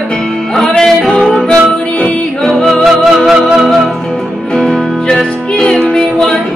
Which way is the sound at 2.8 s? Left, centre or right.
Centre.